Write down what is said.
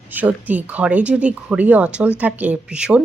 সত্যি ঘরে যদি ঘড়ি অচল থাকে ভীষণ।